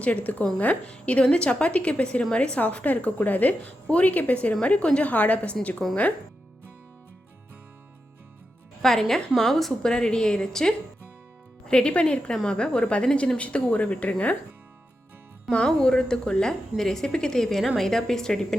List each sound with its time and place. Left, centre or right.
0.0 s a woman's voice: left
5.8 s speech: centre
8.8 s a woman's voice: centre
9.9 s a woman's voice: centre
15.5 s a woman's voice: centre